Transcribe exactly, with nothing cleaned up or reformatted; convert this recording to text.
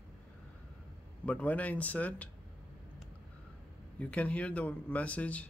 But when I insert, you can hear the message.